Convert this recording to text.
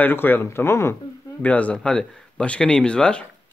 Ayrı koyalım, tamam mı? Birazdan. Hadi. Başka neyimiz var?